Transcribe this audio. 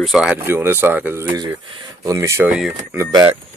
So I had to do it on this side because it was easier. Let me show you in the back.